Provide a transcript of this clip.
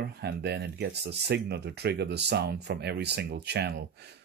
And then it gets the signal to trigger the sound from every single channel.